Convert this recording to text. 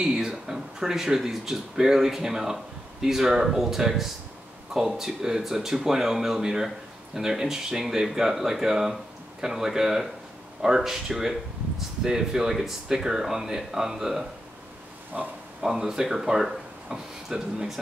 These, I'm pretty sure these just barely came out. These are Ultex, called, it's a 2.0 millimeter, and they're interesting. They've got like a kind of like a arch to it. They feel like it's thicker on the thicker part. That doesn't make sense.